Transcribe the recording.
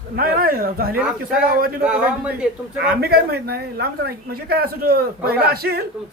नाही नाही, झालेले किस्सा गावातली लोक. गावामध्ये तुमचं गाव- आम्ही काय माहित नाही, लांबच नाही, म्हणजे काय असं जो पहिला असेल.